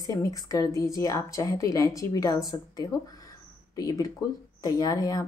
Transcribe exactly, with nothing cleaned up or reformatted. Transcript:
से मिक्स कर दीजिए। आप चाहें तो इलायची भी डाल सकते हो। तो ये बिल्कुल तैयार है यहाँ।